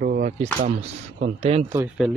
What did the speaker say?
Pero aquí estamos contentos y felices.